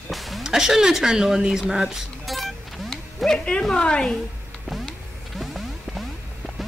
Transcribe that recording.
I shouldn't have turned on these maps. Where am I?